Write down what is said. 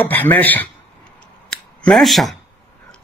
Bax meesha.